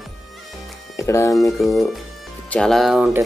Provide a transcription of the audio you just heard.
ఇక్కడ మీకు చాలా ఉంటాయి.